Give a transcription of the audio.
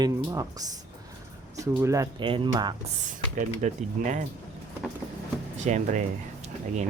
NMAX. Sulat NMAX. Ganda tignan. Siyempre, lagyan.